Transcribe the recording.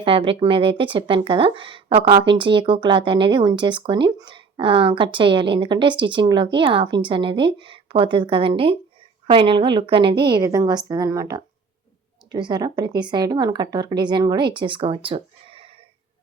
Fabric మీద అయితే చెప్పాను కదా, ఒక హాఫ్ ఇంచ్ ఎక్కువ క్లాత్ అనేది ఉంచేసుకొని కట్ చేయాలి. ఎందుకంటే స్టిచ్చింగ్లోకి హాఫ్ ఇంచ్ అనేది పోతుంది కదండి. ఫైనల్గా లుక్ అనేది ఈ విధంగా వస్తుంది అనమాట. చూసారా, ప్రతి సైడ్ మనం cut work design కూడా ఇచ్చేసుకోవచ్చు.